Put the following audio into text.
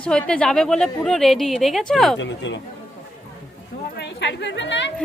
হইতে যাবে বলে পুরো রেডি, দেখেছো? চলো চলো।